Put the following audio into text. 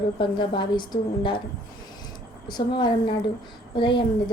రూపంగా భావిస్తూ ఉండారు. సోమవారం నాడు ఉదయం నిద్ర.